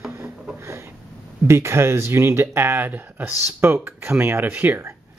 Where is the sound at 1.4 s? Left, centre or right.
Right.